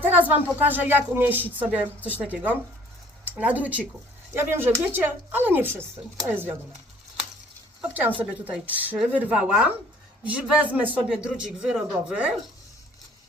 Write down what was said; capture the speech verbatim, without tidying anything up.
Teraz Wam pokażę, jak umieścić sobie coś takiego na druciku. Ja wiem, że wiecie, ale nie wszyscy. To jest wiadomo. Obcięłam sobie tutaj trzy, wyrwałam. Wezmę sobie drucik wyrobowy.